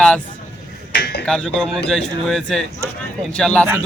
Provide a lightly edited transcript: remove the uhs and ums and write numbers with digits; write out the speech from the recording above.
কাজ কার্যক্রম অনুযায়ী শুরু হয়েছে ইনশাআল্লাহ। আজকে।